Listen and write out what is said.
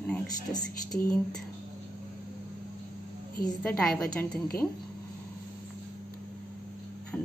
Next 16th is the divergent thinking. And